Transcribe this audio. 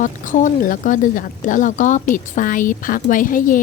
สข้นแล้วก็เดือด แล้วเราก็ปิดไฟพักไว้ให้เย็น